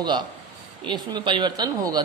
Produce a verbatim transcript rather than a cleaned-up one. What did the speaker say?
होगा, इसमें परिवर्तन होगा।